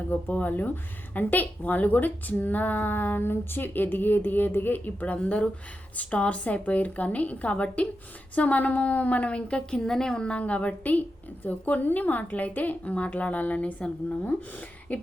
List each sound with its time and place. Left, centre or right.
0.1 s a woman's voice: left